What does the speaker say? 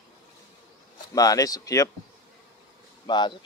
បាទនេះសភាពបាទ។